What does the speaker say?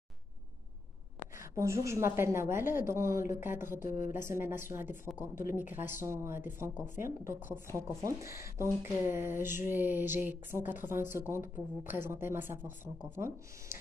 Bonjour, je m'appelle Nawal. Dans le cadre de la Semaine nationale de l'immigration des francophones, donc j'ai 180 secondes pour vous présenter ma saveur francophone.